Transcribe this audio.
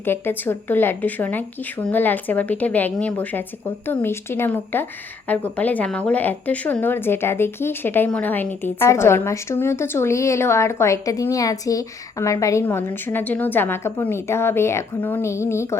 একটা ছোট্ট লাড্ডু সোনা, কি সুন্দর লাগছে। আবার পিঠে ব্যাগ নিয়ে বসে আছে, কত মিষ্টি না মুখটা। আর গোপালের জামাগুলো এত সুন্দর, যেটা দেখি সেটাই মনে হয় নিতে ইচ্ছে। আর জন্মাষ্টমীও তো চলেই এলো, আর কয়েকটা দিনই আছে। আমার বাড়ির মদন সোনার জন্য জামা কাপড় নিতে হবে, এখনও নেইনি।